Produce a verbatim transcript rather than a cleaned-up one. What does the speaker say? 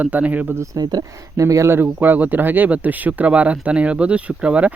ಅಂತಲೇ ಹೇಳ್ಬೋದು ಸ್ನೇಹಿತರೆ. ನಿಮಗೆಲ್ಲರಿಗೂ ಕೂಡ ಗೊತ್ತಿರೋ ಹಾಗೆ ಇವತ್ತು ಶುಕ್ರವಾರ ಅಂತಲೇ ಹೇಳ್ಬೋದು. ಶುಕ್ರವಾರ.